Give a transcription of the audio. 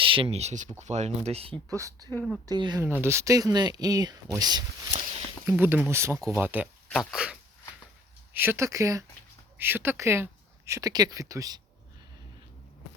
Ще місяць буквально десь їй постигнути, вона достигне і ось. І будемо смакувати. Так. Що таке? Що таке? Що таке, Квітусь?